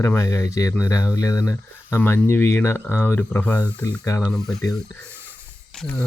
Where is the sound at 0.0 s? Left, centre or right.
Left.